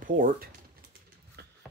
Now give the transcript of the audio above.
Port.